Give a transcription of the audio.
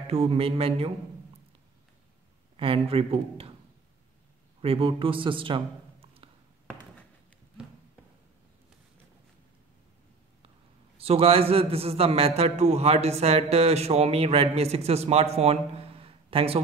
To main menu and reboot. Reboot to system. So guys, this is the method to hard reset Xiaomi Redmi 6 smartphone. Thanks for